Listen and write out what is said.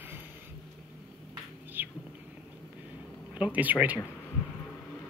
Look, it's right here.